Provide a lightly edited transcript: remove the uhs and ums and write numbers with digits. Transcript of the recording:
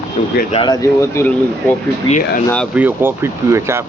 કેમ કે ઝાડા જેવું હતું એટલે મેં કોફી પીએ અને આ પીએ, કોફી જ પીવે, ચા.